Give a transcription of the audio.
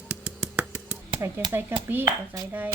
ใผจะใส่กะปิก็ใส่ได้